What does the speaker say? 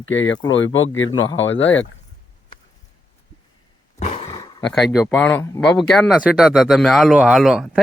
કે એકલો ઊભો ગીરનો હાવ જાય એક નખાઈ ગયો પાણો. બાપુ, ક્યારના સ્વીટા હતા તમે? હાલો હાલો.